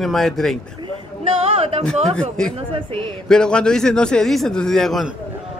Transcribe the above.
Más de 30. No, tampoco, pues no sé si. Pero cuando dicen no se dice, entonces ya cuando.